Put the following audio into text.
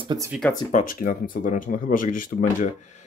Specyfikacji paczki na tym, co doręczono, chyba że gdzieś tu będzie.